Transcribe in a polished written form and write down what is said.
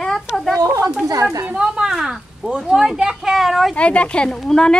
এত দেখো কতগুলো ডিম, ও মা। ওই দেখেন, ওই দেখেন উনানে।